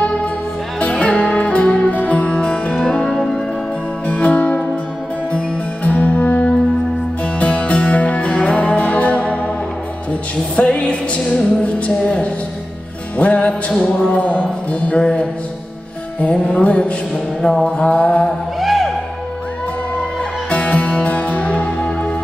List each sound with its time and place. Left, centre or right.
0.9 s music: left
4.1 s music: left
5.9 s music: left
7.3 s music: left
10.5 s music: left
17.6 s mantra: left
18.6 s music: centre
20.4 s music: left